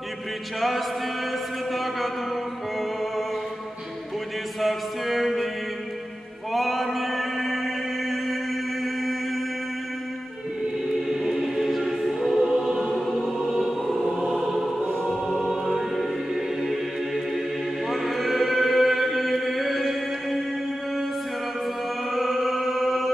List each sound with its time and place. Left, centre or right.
0.6 s music: centre
4.6 s music: centre
6.5 s mantra: centre
11.1 s choir: centre
13.9 s choir: centre
14.4 s music: centre
14.9 s choir: centre
17.8 s chant: centre
22.1 s music: centre